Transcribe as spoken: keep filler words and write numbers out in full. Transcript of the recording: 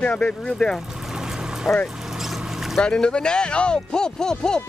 Down, baby, reel down. All right. Right into the net. Oh, pull, pull, pull.